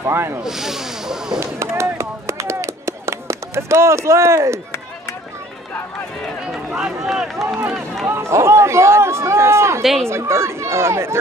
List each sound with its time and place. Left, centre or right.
0.0 s speech: right
0.4 s speech: centre
1.4 s a sound: right
6.8 s speech: centre
8.1 s speech: right